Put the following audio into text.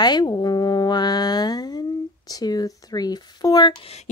1, 2, 3, 4.